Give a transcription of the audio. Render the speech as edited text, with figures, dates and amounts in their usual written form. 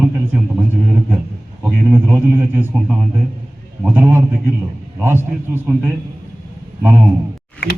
కలిసి అంత మంచి వేడుకగా ఒక 8 రోజులుగా చేసుకుంటున్నామంటే మధురవాడ దగ్గరలో లాస్ట్ ఇయర్ చూసుకుంటే మనం.